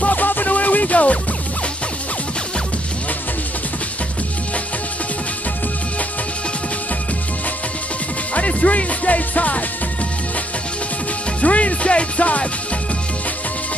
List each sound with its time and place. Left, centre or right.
0.0 s music: left
8.4 s music: left
11.4 s music: left